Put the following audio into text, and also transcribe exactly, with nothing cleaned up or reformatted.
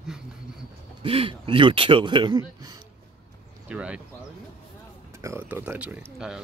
You would kill him. You're right. Oh, don't touch me.